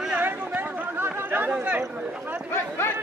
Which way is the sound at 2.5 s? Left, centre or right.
Left.